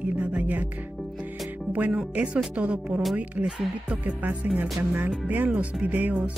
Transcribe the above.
y la Dayak. Bueno, eso es todo por hoy. Les invito a que pasen al canal, vean los videos.